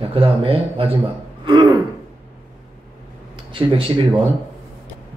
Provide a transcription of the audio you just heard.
자, 그 다음에 마지막 711번.